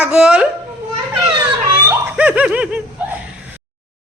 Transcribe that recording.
পাগল।